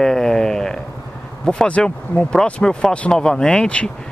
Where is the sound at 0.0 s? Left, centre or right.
Centre.